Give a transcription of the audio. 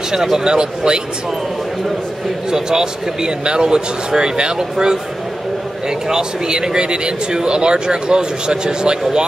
Of a metal plate, so it's also could be in metal, which is very vandal proof. It can also be integrated into a larger enclosure, such as like a